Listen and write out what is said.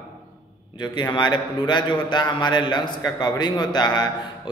जो कि हमारे प्लूरा जो होता है हमारे लंग्स का कवरिंग होता है।